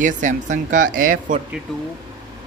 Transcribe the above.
ये सैमसंग का A42।